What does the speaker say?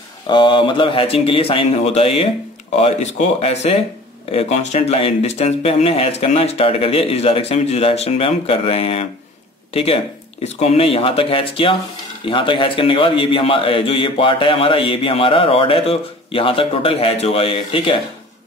मतलब हैचिंग के लिए साइन होता है ये। और इसको ऐसे constant line distance पे हमने हैच करना स्टार्ट कर दिया इस डायरेक्शन में, जिस डायरेक्शन में हम कर रहे हैं, ठीक है। इसको हमने यहाँ तक हैच किया। यहाँ तक हैच करने के बाद ये भी हमारा जो ये पार्ट है हमारा, ये भी हमारा रॉड है, तो यहाँ तक टोटल हैच होगा ये, ठीक है।